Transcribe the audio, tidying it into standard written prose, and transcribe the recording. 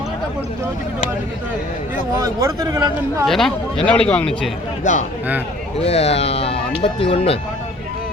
ஏன்னா என்ன விலைக்கு வாங்குனுச்சு? இதான். ஆ. இது 51.